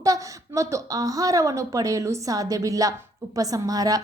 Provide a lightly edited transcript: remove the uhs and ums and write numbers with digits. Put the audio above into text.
ಮತ್ತು ಆಹಾರವನ್ನು ಪಡೆಯಲು ಸಾಧ್ಯವಿಲ್ಲ. ಉಪಸಂಹಾರ.